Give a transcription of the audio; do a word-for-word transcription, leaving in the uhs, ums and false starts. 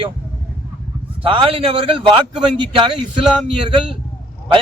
ஸ்டாலின் அவர்கள் வாக்கு வங்கிக்காக இஸ்லாமியர்கள்.